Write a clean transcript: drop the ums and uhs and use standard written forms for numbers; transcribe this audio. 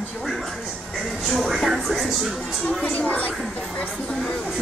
Relax and enjoy your Grand Circle Tour. Like the first.